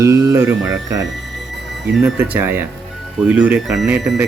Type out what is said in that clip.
നല്ലൊരു മഴക്കാലം. ഇന്നത്തെ ചായ പൊയിലൂരെ കണ്ണേട്ടന്റെ